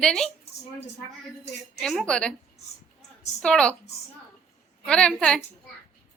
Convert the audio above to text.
નહીં, એમ શું કરે? થોડો કરે એમ થાય.